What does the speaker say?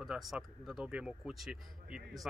Da sad da dobijemo kući i.